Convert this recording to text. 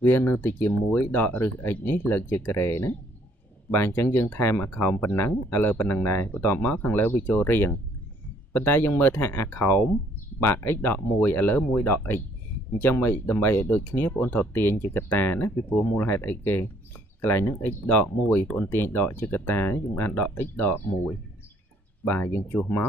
វានៅទៅជា1ដកឫស x នេះលើកជាការ៉េណា។ បាទអញ្ចឹងយើងថែមអាក្រោមប៉ុណ្ណឹង ឥឡូវប៉ុណ្ណឹងដែរ។ បន្ទាប់មកខាងលើវាចូលរៀង ប៉ុន្តែយើងមើលថាអាក្រោមបាទ x ដក1 ឥឡូវ1ដក x អញ្ចឹងមកដើម្បីឲ្យដូចគ្នា បងប្អូនត្រូវទាញជាកតាណា ពីព្រោះមូលហេតុអីគេកន្លែងហ្នឹង x ដក1 បងប្អូនទាញដកជាកតា យើងបានដក x ដក1។ បាទយើងជួសមក។